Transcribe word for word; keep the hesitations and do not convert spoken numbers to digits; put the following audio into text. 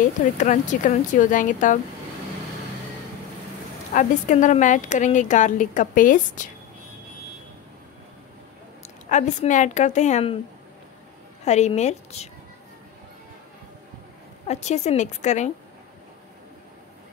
थोड़ी crunchy crunchy हो जाएंगे तब। अब इसके अंदर हम ऐड करेंगे गार्लिक का पेस्ट। अब इसमें ऐड करते हैं हम हरी मिर्च। अच्छे से मिक्स करें।